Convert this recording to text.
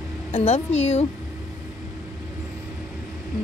I love you.